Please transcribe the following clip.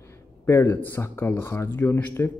Bearded saqqallı xarici görünüşdür.